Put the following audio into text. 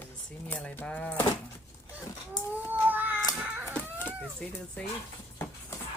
ดูซิมีอะไรบ้าง ดูซิดูซิ